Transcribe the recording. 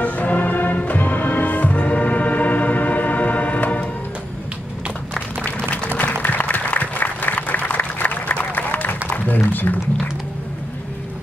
There you see it.